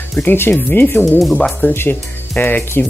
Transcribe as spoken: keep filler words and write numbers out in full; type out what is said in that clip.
Porque a gente vive um mundo bastante é, que